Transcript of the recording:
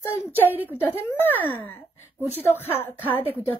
Txawj ntse li kuv cov thiab mas. Kuv tsis tau khav tias kuv cov.